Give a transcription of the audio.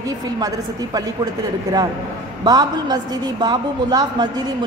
Fill மதரசத்தி பள்ளிக்கூடத்தில் இருக்கிறார். பாபுல் மஸ்ஜிதி பாபு முலாஃப் மஸ்ஜிதி.